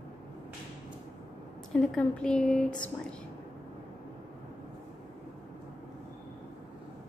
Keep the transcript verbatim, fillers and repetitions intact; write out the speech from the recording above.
And a complete smile.